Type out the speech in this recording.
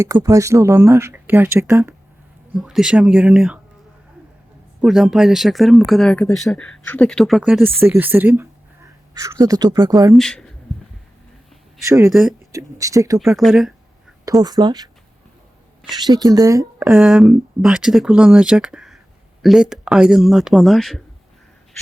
Dekupajlı olanlar gerçekten muhteşem görünüyor. Buradan paylaşacaklarım bu kadar arkadaşlar. Şuradaki toprakları da size göstereyim. Şurada da toprak varmış. Şöyle de çiçek toprakları, torflar. Şu şekilde bahçede kullanılacak LED aydınlatmalar.